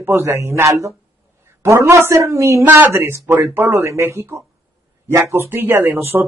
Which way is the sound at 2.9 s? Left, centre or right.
Right.